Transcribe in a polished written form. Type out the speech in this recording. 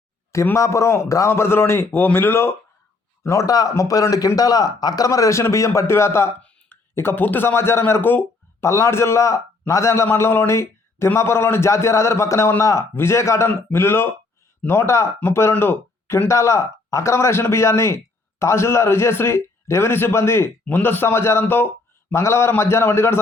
తిమ్మాపురం గ్రామ పరిధిలోని ఓ మిల్లులో 132 క్వింటాల అక్రమ రేషన్ బియ్యం పట్టివేత. ఇక పూర్తి సమాచారం మేరకు పల్నాడు జిల్లా నాదెండ్ల మండలంలోని తిమ్మాపురంలోని జాతీయ రహదారి పక్కనే ఉన్న విజయ కాటన్ మిల్లులో 132 క్వింటాల అక్రమ రేషన్ బియ్యాన్ని తహసీల్దార్ విజయశ్రీ, రెవెన్యూ సిబ్బంది ముందస్తు సమాచారంతో మంగళవారం మధ్యాహ్నం 1 గంట.